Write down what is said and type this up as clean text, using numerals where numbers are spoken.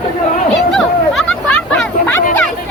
কিন্তু এখন।